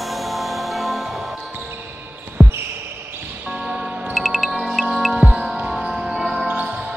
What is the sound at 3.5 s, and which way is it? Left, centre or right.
Music, right.